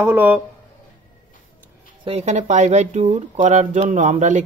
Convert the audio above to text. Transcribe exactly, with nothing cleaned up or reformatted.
হলো, তো এখানে pi by two করার জন্য আমরা।